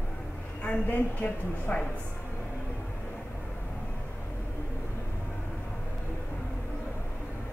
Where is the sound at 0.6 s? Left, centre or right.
Left.